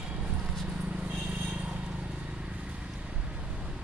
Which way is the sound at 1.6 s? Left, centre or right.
Right.